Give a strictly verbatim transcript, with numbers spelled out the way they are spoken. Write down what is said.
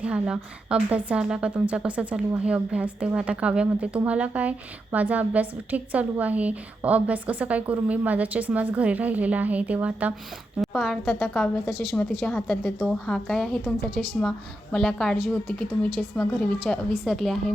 आला. अभ्यास झाला का तुमचा, कसा चालू आहे अभ्यास? तेव्हा आता काव्या म्हणते, तुम्हाला काय, माझा अभ्यास ठीक चालू आहे. अभ्यास कसं काय करू मी, माझा चष्माच घरी राहिलेला आहे. तेव्हा आता पार्थ आता काव्याचा चष्मा तिच्या हातात देतो. हा काय आहे तुमचा चष्मा? मला काळजी होती की तुम्ही चष्मा घरी विचार विसरले आहे.